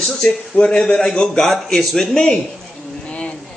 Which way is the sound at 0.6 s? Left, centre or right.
Centre.